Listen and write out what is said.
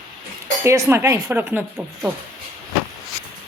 ટેસ્ટમાં કાંઈ ફરક નથી પડતો.